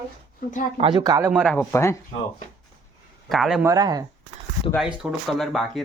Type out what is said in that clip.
આજુ કાલે મરા પપ્પા હે? કાલે મરા હે. તો ગાઈસ, થોડો કલર બાકી.